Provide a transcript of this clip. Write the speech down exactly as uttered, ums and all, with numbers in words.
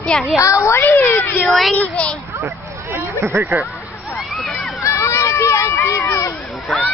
Yeah, yeah. Uh, what are you doing? I want to be on T V. Okay.